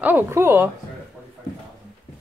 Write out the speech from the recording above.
Oh, cool. They start at 45,000.